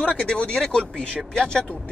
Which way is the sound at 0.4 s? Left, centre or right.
Left.